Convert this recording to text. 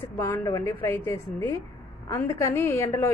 బాగుండవండి fry చేసింది. అందుకని ఎండలో.